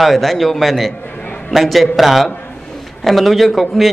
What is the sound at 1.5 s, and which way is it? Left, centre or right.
A man's voice, centre.